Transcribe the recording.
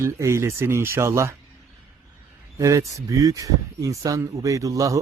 Eylesin inşallah. Evet, büyük insan Ubeydullah.